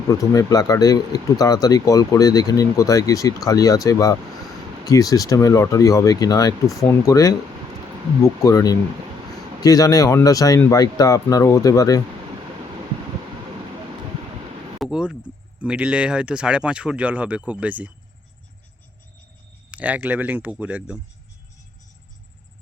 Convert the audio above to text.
প্রথমে প্লাকার্ডে একটু তাড়াতাড়ি কল করে দেখে নিন কোথায় কী সিট খালি আছে বা কী সিস্টেমে লটারি হবে কি না, একটু ফোন করে বুক করে নিন। কে জানে হন্ডা শাইন বাইকটা আপনারও হতে পারে। পুকুর মিডিলে হয়তো 5.5 ফুট জল হবে খুব বেশি, এক লেভেলিং পুকুর একদম।